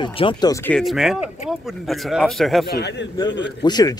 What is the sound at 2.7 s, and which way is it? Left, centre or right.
Speech, left.